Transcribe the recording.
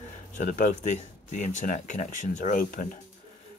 So both the internet connections are open.